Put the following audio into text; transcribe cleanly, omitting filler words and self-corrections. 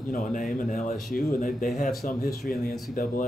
a name in LSU, and they have some history in the NCAA.